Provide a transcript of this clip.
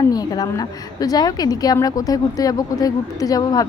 নিয়ে গেলাম না। তো যাই হোক, এদিকে আমরা কোথায় ঘুরতে যাব কোথায় ঘুরতে যাব।